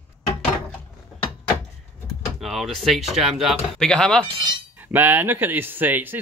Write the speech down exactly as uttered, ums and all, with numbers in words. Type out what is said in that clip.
Oh, the seat's jammed up. Bigger hammer. Man, look at these seats.